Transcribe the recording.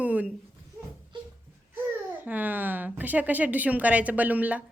हां, कशा कशा ढुशूम करायचं बलूमला?